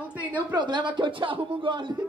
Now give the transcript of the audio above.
Não tem nenhum problema que eu te arrumo um gole.